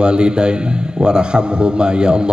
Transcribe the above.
Walidaina warhamhuma ya Allah.